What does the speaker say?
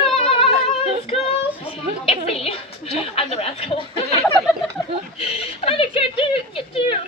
Rascal. It's me. I'm the rascal. And I can't do it too.